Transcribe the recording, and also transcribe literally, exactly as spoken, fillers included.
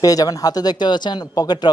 পেয়ে যাবেন। হাতে দেখতে পাচ্ছেন পকেটটাও।